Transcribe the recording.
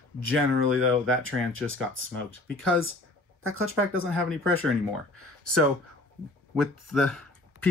Generally though, that trans just got smoked because that clutch pack doesn't have any pressure anymore. So with the